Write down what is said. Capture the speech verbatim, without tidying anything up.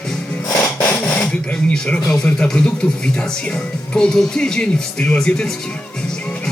Półki wypełni szeroka oferta produktów Vitasia. Bo to tydzień w stylu azjatyckim.